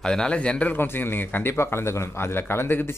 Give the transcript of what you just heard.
அதனால general counselling நீங்கள் கண்டிப்பாக கலந்துக்கணும். அதில் கலந்துக்கிட்டு.